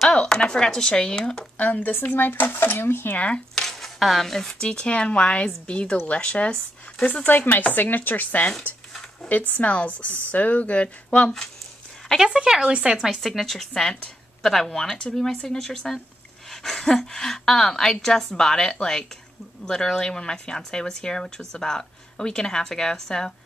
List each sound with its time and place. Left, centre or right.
0.1 s speech: left
1.6 s speech: left
1.9 s speech: left
2.8 s speech: left
3.2 s speech: left
3.6 s a sound: centre
4.5 s speech: left
7.2 s speech: left
12.6 s speech: right
13.0 s speech: centre